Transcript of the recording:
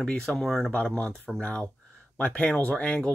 To be somewhere in about a month from now. My panels are angled.